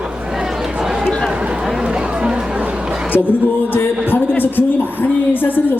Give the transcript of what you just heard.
자, 그리고 이제 밤이 되면서 기온이 많이 쌀쌀해졌.